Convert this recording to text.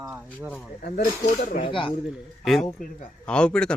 అందరు పోతారు. ఆవు పిడక. ఆవు పిడక.